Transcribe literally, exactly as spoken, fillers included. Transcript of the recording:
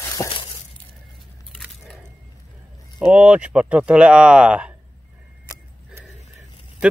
Ô, chỉ bắt tôi lại à.